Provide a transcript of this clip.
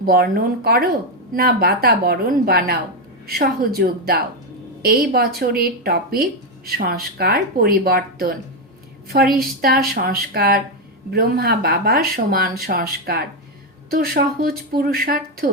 বর্ণন করো না বাতাবরণ বানাও, সহযোগ দাও। এই বছরের টপিক সংস্কার পরিবর্তন। ফরিস্তা সংস্কার, ব্রহ্মা বাবা সমান সংস্কার। তো সহজ পুরুষার্থ।